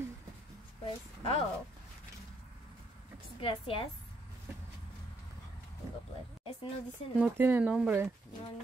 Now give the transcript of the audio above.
Después, oh. Muchas gracias. Este no dice No tiene nombre. No.